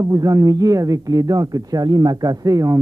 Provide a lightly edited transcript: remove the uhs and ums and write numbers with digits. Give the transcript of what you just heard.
Vous ennuyer avec les dents que Charlie m'a cassées en.